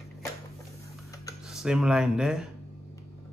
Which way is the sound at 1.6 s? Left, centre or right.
Centre.